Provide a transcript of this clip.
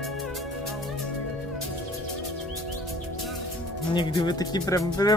Нік, ви такі прям.